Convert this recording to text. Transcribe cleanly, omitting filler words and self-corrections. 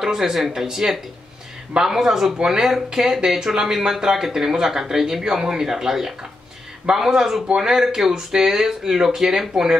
4.67. Vamos a suponer que, de hecho, es la misma entrada que tenemos acá en TradingView, vamos a mirarla de acá. Vamos a suponer que ustedes lo quieren poner.